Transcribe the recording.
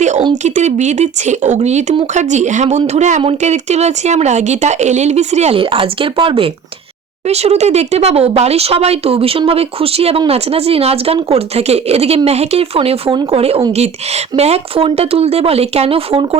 অঙ্কিতের বিয়ে দিচ্ছে অগ্নিজিৎ মুখার্জি। হ্যাঁ বন্ধুরা, এমনটাই দেখতে পাচ্ছি আমরা গীতা এলএলবি সিরিয়ালের আজকের পর্বে। শুরুতে দেখতে পাবো বাড়ির সবাই তো ভীষণভাবে খুশি এবং নাচানাচি নাচ গান করতে থাকে। এদিকে মেহেকের ফোনে ফোন করে অঙ্কিত। মেহেক ফোনটা তুলতে বলে, কেন ফোন?